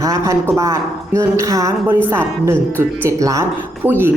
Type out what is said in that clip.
5,000 กว่าบาท เงินค้างบริษัท 1.7 ล้าน ผู้หญิง